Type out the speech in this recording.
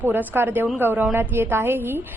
पुरस्कार देऊन गौरवण्यात येत आहे. ही.